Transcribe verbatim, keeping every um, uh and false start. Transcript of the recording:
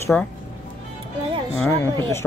Straw? I got a All right, you wanna put the straw.